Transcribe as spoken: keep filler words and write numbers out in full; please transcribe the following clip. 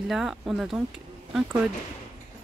Là, on a donc un code.